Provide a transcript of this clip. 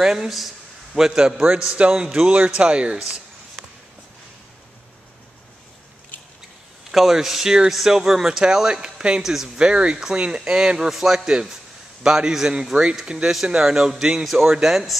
Rims with the Bridgestone Dueler tires. Color is sheer silver metallic. Paint is very clean and reflective. Body's in great condition. There are no dings or dents.